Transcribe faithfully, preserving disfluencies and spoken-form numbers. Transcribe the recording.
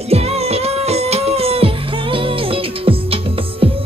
Yeah.